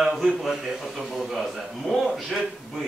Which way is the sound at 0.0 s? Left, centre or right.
Centre.